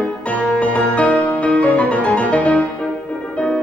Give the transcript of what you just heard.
(no speech)